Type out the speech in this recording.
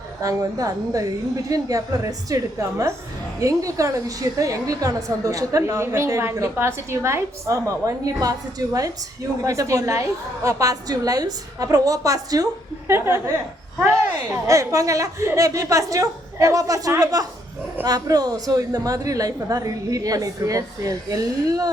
நாங்கள் வந்து அந்த இன்பிட்வீன் கேப்பில் ரெஸ்ட் எடுக்காமல் எங்களுக்கான விஷயத்த, எங்களுக்கான சந்தோஷத்தை நாங்கள் தேடிக்கிறோம். Positive vibes. ஆமாம், only positive vibes. இவங்க கிட்ட Positive life. Positive lives. அப்புறம் ஓ பாசிட்டிவ். ஏய் போங்கல்ல, ஏ பி பாசிட்டிவ், ஏ ஓ பாசிட்டிவ் இல்லப்பா. அப்புறம் ஸோ இந்த மாதிரி லைஃப்பை தான் லீட் பண்ணிட்டு இருக்கோம். எல்லா.